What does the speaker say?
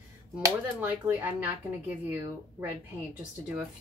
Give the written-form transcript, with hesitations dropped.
More than likely, I'm not going to give you red paint just to do a